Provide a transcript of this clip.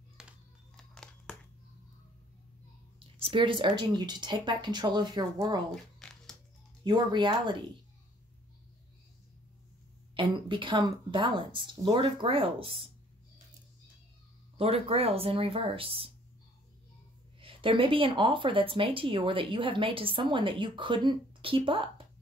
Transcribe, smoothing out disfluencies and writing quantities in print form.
Spirit is urging you to take back control of your world, your reality, and become balanced. Lord of Grails. Lord of Grails in reverse. There may be an offer that's made to you or that you have made to someone that you couldn't keep up.